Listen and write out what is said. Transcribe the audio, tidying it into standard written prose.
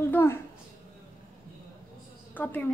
Buldum. Kapıyı.